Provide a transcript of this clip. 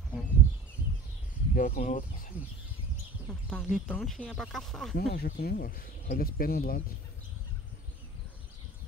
E ela comeu outro passarinho. Ela tá ali prontinha pra caçar. Não, ela já comeu, eu acho. Olha as pernas do lado.